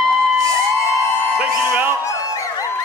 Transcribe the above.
Dank jullie wel.